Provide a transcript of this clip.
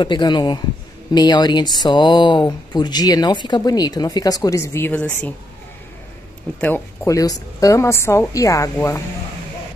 Pegando meia horinha de sol por dia, não fica bonito, não fica as cores vivas assim. Então, coleus ama sol e água.